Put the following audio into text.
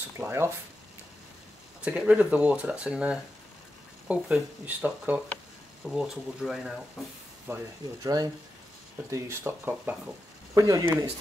Supply off. To get rid of the water that's in there, open your stopcock, the water will drain out via your drain and do your stopcock back up. When your unit is